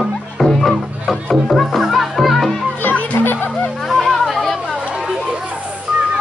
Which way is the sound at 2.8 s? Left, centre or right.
Left.